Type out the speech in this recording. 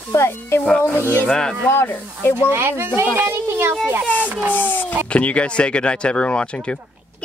But it will only use the water. It won't use the bucket. I haven't made anything else yet. Can you guys say goodnight to everyone watching too?